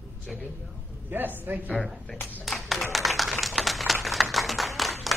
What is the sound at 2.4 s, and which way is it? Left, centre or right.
Applause, centre.